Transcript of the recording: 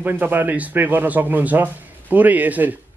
पनि तपाईहरुले स्प्रे गर्न सक्नुहुन्छ पुरै यसरी।